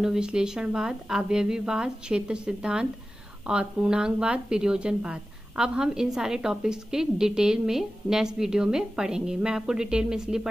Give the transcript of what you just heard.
विश्लेषणवाद, अवयवीवाद, क्षेत्र सिद्धांत और पूर्णांकवाद, प्रयोजनवाद। अब हम इन सारे टॉपिक्स के डिटेल में नेक्स्ट वीडियो में पढ़ेंगे। मैं आपको डिटेल में इसलिए